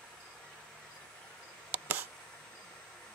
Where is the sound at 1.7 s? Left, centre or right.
Right.